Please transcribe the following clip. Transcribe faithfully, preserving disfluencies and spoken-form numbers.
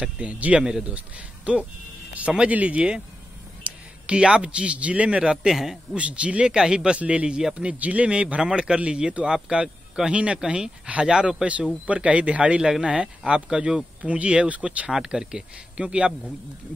सकते हैं। जी हाँ मेरे दोस्त, तो समझ लीजिए कि आप जिस ज़िले में रहते हैं उस ज़िले का ही बस ले लीजिए, अपने ज़िले में ही भ्रमण कर लीजिए तो आपका कहीं ना कहीं हज़ार रुपये से ऊपर का ही दिहाड़ी लगना है, आपका जो पूंजी है उसको छांट करके, क्योंकि आप।